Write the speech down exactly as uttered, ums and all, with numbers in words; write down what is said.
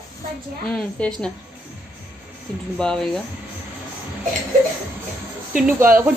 చేసిన తింటుంది బావ. ఇక తిండు ఒకటి.